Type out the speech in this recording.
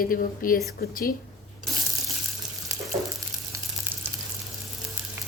দিব পেঁয়াজ কুচি।